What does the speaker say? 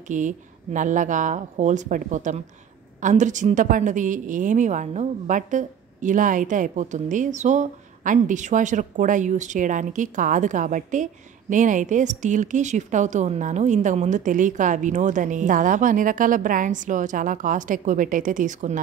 నల్లగా హోల్స్ పడిపోతాం. అందరూ చింతపండుది ఏమీ వాడను, బట్ ఇలా అయితే అయిపోతుంది. So and dish washer కూడా యూస్ చేయడానికి కాదు కాబట్టి నేనైతే స్టీల్కి షిఫ్ట్ అవుతూ ఉన్నాను. ఇంతకుముందు తెలియక వినోద్ అని దాదాపు అన్ని రకాల బ్రాండ్స్లో చాలా కాస్ట్ ఎక్కువ పెట్టి అయితే తీసుకున్నాను.